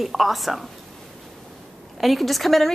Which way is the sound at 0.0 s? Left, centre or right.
Centre.